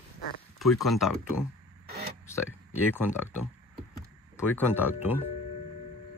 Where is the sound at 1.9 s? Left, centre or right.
Right.